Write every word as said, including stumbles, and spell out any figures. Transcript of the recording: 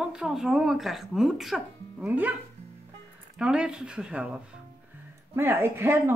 Want als ze honger krijgt, moet ze. Ja, dan leert ze het vanzelf. Maar ja, ik heb nog.